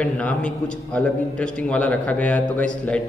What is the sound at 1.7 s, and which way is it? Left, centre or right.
A man's voice, centre.